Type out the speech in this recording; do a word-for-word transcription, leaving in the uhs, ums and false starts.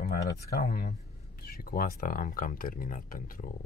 Vă mai arăt scaunul și cu asta am cam terminat pentru.